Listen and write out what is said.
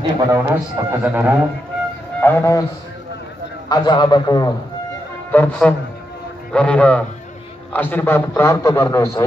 बनाउनुहोस् भक्तजनहरू, आउनुहोस्, आज आमाको दर्शन गरेर आशीर्वाद प्राप्त गर्नुहोस् है।